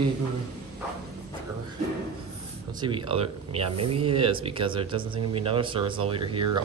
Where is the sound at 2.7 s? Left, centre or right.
Centre.